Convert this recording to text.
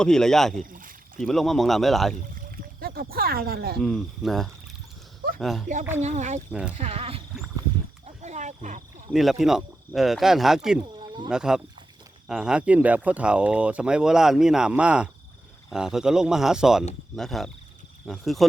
พี้ละยายพี้ พี้มันลงมาหม่องน้ำหลายๆ พี้ แล้วก็พอแล้วแหละ นะ เดี๋ยวไปยังไง นะ ขา แล้วก็ยายขา นี่แหละพี่น้อง การหากินนะครับ หากินแบบคนเฒ่าสมัยโบราณ มีน้ำมา เพิ่นก็ลงมาหาซ่อนนะครับ คือคน